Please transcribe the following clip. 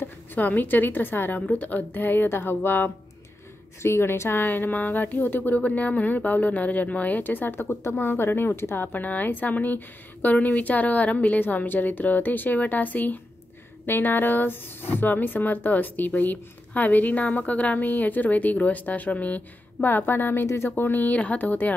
स्वामी चरित्र सारामृत अध्याय 10वा. श्री गणेशाय नमः. गाठी होते पूर्वपुण्य म्हणून पावलो नरजन्म, याचे सार्थक उत्तम करणे उचित आपण. ऐसा म्हणी करुणी विचार आरंभिले स्वामी चरित्र. ते शेवटासी नैनार स्वामी समर्थ असती पै. हावेरी नामक ग्रामी यजुर्वेदी गृहस्थाश्रमी बाळाप्पा नामे द्विज कोणी राहत होते.